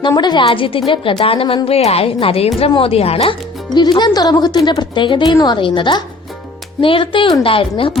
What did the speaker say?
നമ്മുടെ രാജ്യത്തിന്റെ പ്രധാനമന്ത്രിയായ നരേന്ദ്രമോദിയാണ്. വിഴിഞ്ഞം തുറമുഖത്തിന്റെ പ്രത്യേകത എന്ന് പറയുന്നത് നേരത്തെ ഉണ്ടായിരുന്ന